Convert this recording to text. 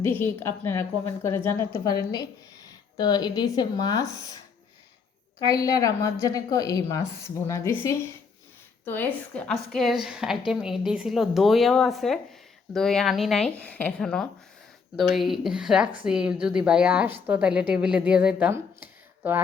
দেখি আপনারা কমেন্ট করে জানাতে পারেননি। তো এটি হচ্ছে মাছ, কাইলারা মাছ জানে এই মাছ বোনা দিছি। তো আজকের আইটেম এটি ছিল। দইও আছে, দই আনি নাই এখনও, দই রাখছি, যদি ভাইয়া আসতো তাহলে টেবিলে দিয়ে যেতাম। তো।